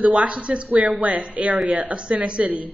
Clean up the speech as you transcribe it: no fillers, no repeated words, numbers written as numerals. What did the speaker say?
The Washington Square West area of Center City.